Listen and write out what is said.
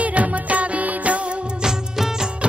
રમતાવી દઉં.